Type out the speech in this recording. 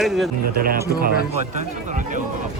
ગધેડા આપું ખાવા.